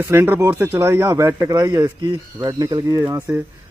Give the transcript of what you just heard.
Cylinder bore से चलाई, यहाँ वैट टकराई है, इसकी वैट निकल गई है यहाँ से।